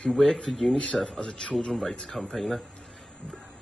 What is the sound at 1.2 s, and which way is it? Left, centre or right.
Speech, left.